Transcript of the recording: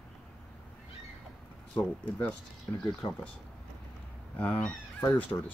So invest in a good compass. Fire starters.